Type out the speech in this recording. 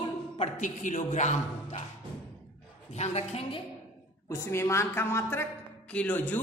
प्रति किलोग्राम होता है। ध्यान रखेंगे, ऊष्मीय मान का मात्रक किलो।